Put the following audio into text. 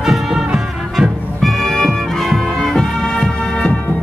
(no speech)